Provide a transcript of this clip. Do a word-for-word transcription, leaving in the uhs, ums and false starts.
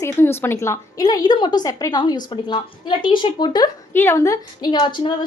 சேர்த்தும் யூஸ் பண்ணிக்கலாம். இல்லை இது மட்டும் செப்பரேட்டாகவும் யூஸ் பண்ணிக்கலாம். இல்லை டிஷர்ட் போட்டு கீழே வந்து நீங்கள் சின்னதாக.